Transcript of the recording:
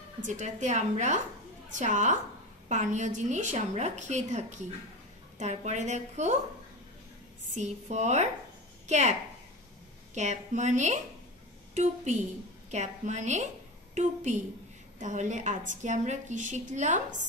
যেটাতে আমরা চা, পানীয় জিনিস আমরা খেয়ে থাকি। তারপরে দেখো, C for cap, cap মানে টুপি, ক্যাপ মানে টুপি। তাহলে আজকে আমরা কি শিখলাম?